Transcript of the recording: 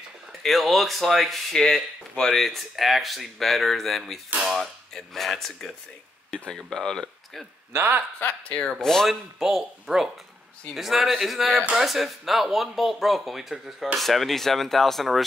It looks like shit, but it's actually better than we thought, and that's a good thing. You think about it. It's good. Not terrible. One bolt broke. Isn't that impressive? Not one bolt broke when we took this car. 77,000 original.